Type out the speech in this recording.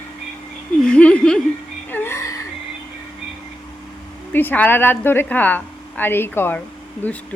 তুই সারা রাত ধরে খা আর এই কর, দুষ্টু।